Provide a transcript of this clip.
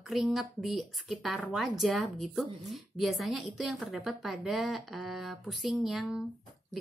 Keringat di sekitar wajah begitu, biasanya itu yang terdapat pada pusing yang